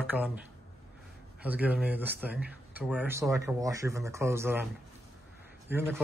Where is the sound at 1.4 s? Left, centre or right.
Centre.